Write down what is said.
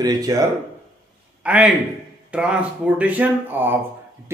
Temperature and transportation of.